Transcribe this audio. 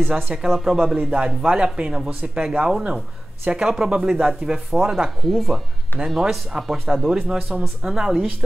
Se aquela probabilidade vale a pena você pegar ou não. Se aquela probabilidade estiver fora da curva, né, nós apostadores, nós somos analistas.